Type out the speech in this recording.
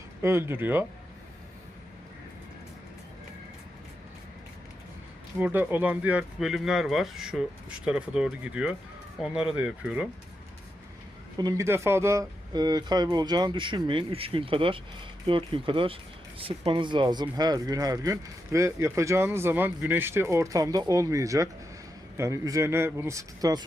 öldürüyor. Burada olan diğer bölümler var. Şu tarafa doğru gidiyor. Onlara da yapıyorum. Bunun bir defada kaybolacağını düşünmeyin. 3 gün kadar, 4 gün kadar sıkmanız lazım. Her gün her gün. Ve yapacağınız zaman güneşli ortamda olmayacak. Yani üzerine bunu sıktıktan